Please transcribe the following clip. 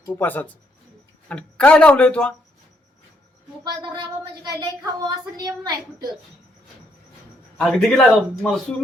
उपासाचं. आणि काय लावलंय तू? उपास धरावा म्हणजे काय लय खावं असं नियम नाही कुठं. अगदी गेला मला.